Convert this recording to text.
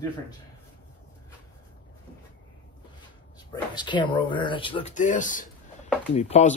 Different. Let's bring this camera over here and let you look at this. Let me pause.